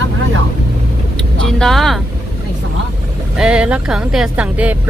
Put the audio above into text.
Chín đó. Ê, nó khẳng để sẵn để.